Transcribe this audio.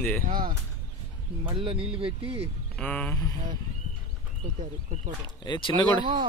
మళ్ళీ నీళ్లు పెట్టి కొట్టారు, కొట్టుకోవటం. చిన్న కూడా.